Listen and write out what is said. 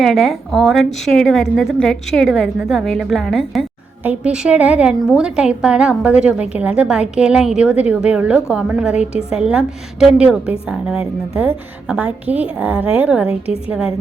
Orange shade വരുന്നതും red shade വരുന്നതും available ആണ്. ഐപിഷയുടെ 3 ടൈപ്പാണ് 50 രൂപയ്ക്കുള്ളത്. ബാക്കിയെല്ലാം 20 രൂപയുള്ളൂ. കോമൺ വെറൈറ്റീസ് എല്ലാം 20 റുപ്പീസാണ് വരുന്നത്. ബാക്കി റെയർ വെറൈറ്റീസിൽ വരുന്ന.